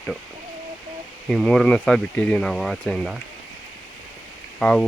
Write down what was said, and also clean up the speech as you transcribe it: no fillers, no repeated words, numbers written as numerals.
ಈ ಮೂರನ್ನು ಸಹ ಬಿಟ್ಟಿದ್ದೀವಿ ನಾವು ಆಚೆಯಿಂದ. ಹಾವು.